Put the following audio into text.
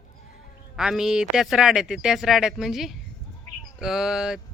आम्ही त्याच राड्यात आहे, त्याच राड्यात म्हणजे.